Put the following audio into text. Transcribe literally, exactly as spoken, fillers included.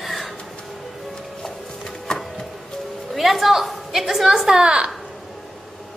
ミラチョゲットしました。